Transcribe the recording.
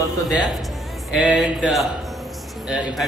Also there. And if I